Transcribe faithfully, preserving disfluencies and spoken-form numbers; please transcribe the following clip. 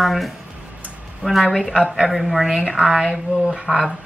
Um, when I wake up every morning, I will have